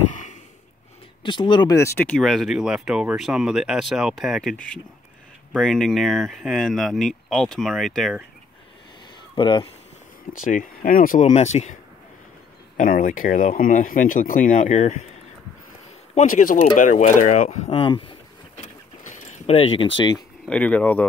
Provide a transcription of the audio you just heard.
Just a little bit of sticky residue left over. Some of the SL package branding there, and the neat Ultima right there. But let's see. I know it's a little messy. I don't really care though. I'm gonna eventually clean out here once it gets a little better weather out. But as you can see, I do got all the